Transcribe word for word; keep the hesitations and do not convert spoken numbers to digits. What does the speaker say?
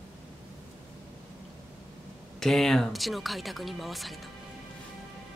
Damn. 地の開拓に回された。